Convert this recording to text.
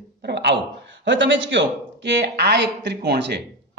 બરાબર? આવું. હવે તમે જ કહો કે આ એક ત્રિકોણ છે.